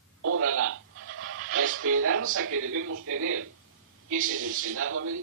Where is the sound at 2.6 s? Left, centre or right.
Right.